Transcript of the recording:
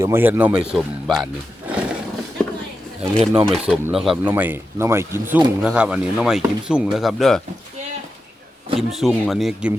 ดี๋ยวมาเฮ็ดหน่อไม้ส้มบาดนี้ มาเฮ็ดหน่อไม้ส้มแล้วครับหน่อไม้กิมซุ่งนะครับ อันนี้หน่อไม้กิมซุ่งนะครับ เด้อ กิมซุ่งอันนี้กิม